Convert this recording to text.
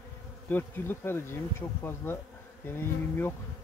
4 yıllık arıcıyım. Çok fazla deneyimim yok.